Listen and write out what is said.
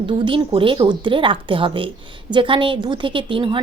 দুদিন করে রোদ্রে রাখতে হবে, যেখানে 2 থেকে 3 ঘন্টা।